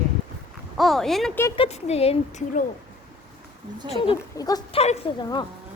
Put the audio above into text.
어, 얘는 깨끗한데 얘는 더러워. 충격 이거 스타렉스잖아.